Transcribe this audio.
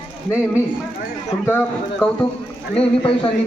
नेहमी तुमचं कौतुक नेहमी पैशांनी.